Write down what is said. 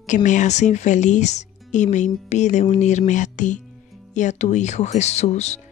Que me hace infeliz y me impide unirme a ti y a tu Hijo Jesús.